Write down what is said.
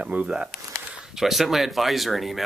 Move that. So I sent my advisor an email.